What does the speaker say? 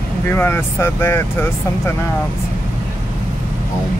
If you want to set that to something else. Home.